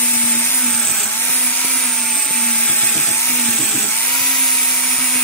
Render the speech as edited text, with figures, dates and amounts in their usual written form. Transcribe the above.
(no speech)